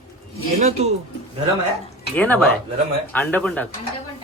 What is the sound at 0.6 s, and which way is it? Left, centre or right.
Speech, centre.